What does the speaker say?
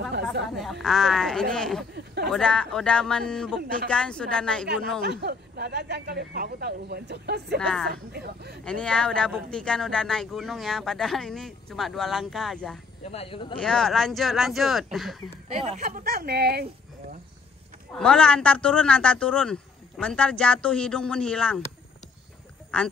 Ah, ini udah membuktikan sudah naik gunung. Nah, ini ya udah buktikan udah naik gunung ya. Padahal ini cuma dua langkah aja. Yuk, lanjut, lanjut. 看不到呢。 Bola antar turun, antar turun. Bentar jatuh hidung pun hilang.